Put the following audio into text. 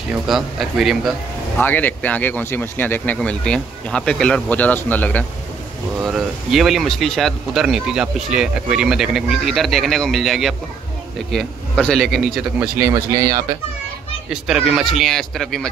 मछलियों का एक्वेरियम का। आगे देखते हैं आगे कौन सी मछलियाँ देखने को मिलती हैं। यहाँ पे कलर बहुत ज़्यादा सुंदर लग रहा है। और ये वाली मछली शायद उधर नहीं थी जहाँ पिछले एक्वेरियम में देखने को मिली थी, इधर देखने को मिल जाएगी आपको। देखिए ऊपर से लेके नीचे तक मछलियाँ ही मछलियाँ हैं यहाँ पे। इस तरफ भी मछलियाँ हैं, इस तरफ भी।